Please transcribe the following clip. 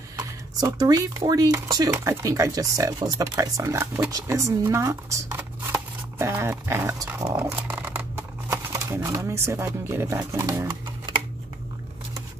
So $3.42, I think I just said, was the price on that, which is not bad at all. Okay, now let me see if I can get it back in there.